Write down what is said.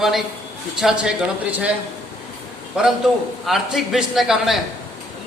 કરવાની ઈચ્છા છે, ગણતરી છે, પરંતુ આર્થિક ભીંસને કારણે.